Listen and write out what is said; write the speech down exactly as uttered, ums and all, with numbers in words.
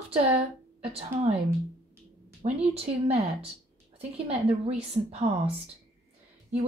After a time, when you two met, I think you met in the recent past, you